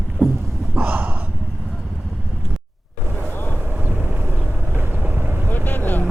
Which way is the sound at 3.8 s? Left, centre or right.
Right.